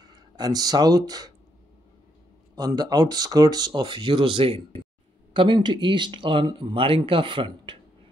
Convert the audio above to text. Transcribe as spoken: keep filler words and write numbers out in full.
and south on the outskirts of Urozhaine. Coming to east on Marinka front.